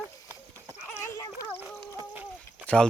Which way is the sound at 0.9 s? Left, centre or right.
Left.